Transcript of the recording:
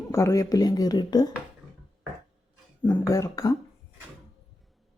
കറിവേപ്പിലയും കീറിയിട്ട് നമുക്ക് ഇറക്കാം.